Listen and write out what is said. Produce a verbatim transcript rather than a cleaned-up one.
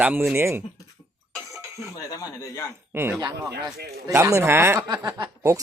สามหมื่นเอง ไม่ได้ทำมาให้ได้ย่าง อืม ได้ยางนอกนะ สามหมื่นห้าหก